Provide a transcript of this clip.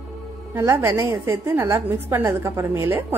நல்லா வெண்ணெயை சேர்த்து நல்லா மிக்ஸ் பண்ணதுக்கப்புறமேலு.